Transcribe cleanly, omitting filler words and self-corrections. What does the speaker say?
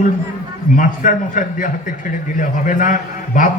Master মশাই দিয়ে হাতে ছেড়ে দিলে হবে না। বাপ।